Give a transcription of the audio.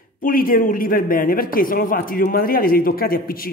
Pulite i rulli per bene, perché sono fatti di un materiale, se li toccate appiccicati.